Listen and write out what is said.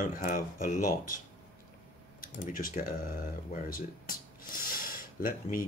Don't have a lot. Let me just get, where is it? Let me